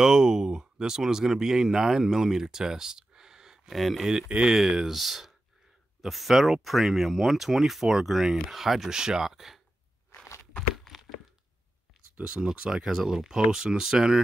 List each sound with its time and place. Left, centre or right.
0.0 s speech: centre
3.7 s speech: centre
4.3 s speech: centre
12.2 s speech: right